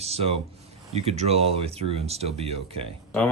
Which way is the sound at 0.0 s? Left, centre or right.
Centre.